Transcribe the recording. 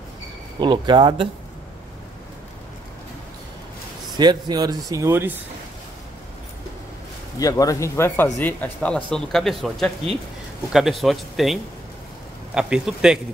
Colocada. Certo, senhoras e senhores? E agora a gente vai fazer a instalação do cabeçote. Aqui o cabeçote tem aperto técnico.